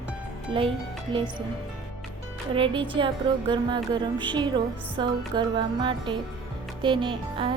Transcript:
લઈ લેશું. રેડી છે આપણો ગરમા ગરમ શીરો સર્વ કરવા માટે. તેને આ.